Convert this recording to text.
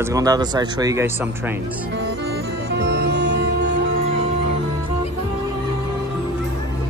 Let's go on the other side, show you guys some trains.